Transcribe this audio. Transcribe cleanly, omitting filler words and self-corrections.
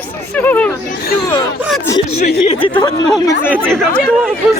Все. Тише едет в одном из этих автобусов.